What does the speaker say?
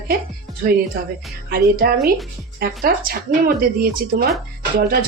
ঝরিয়ে নিতে হবে। আর এটা আমি একটা ছাঁকনির মধ্যে দিয়েছি, তোমার জলটা।